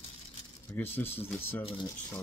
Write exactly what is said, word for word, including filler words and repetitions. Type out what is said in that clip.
I guess this is the seven inch. So.